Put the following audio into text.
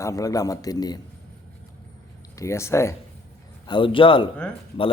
আপনার লাগলে আমার তিন নিয়ে, ঠিক আছে? আর উজ্জ্বল ভালো।